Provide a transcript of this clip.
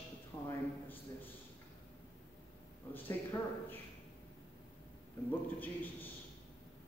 A time as this. Let us take courage and look to Jesus.